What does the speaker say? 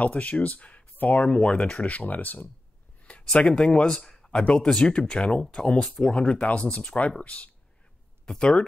Health issues far more than traditional medicine. Second thing was I built this YouTube channel to almost 400,000 subscribers. The third